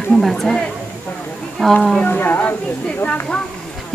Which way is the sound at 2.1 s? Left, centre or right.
Left.